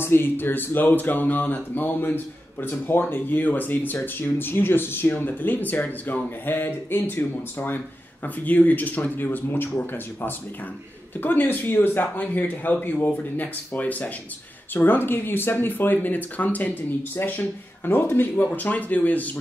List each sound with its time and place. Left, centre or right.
0.0 s speech: left
6.4 s speech: left
8.5 s speech: left
11.1 s speech: left
14.7 s speech: left
17.2 s speech: left
18.6 s speech: left